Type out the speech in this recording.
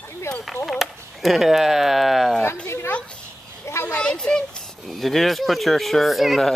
You're gonna be a little cold. Yeah. Do you want me to take it off? How wet is it? Did you just put your shirt in the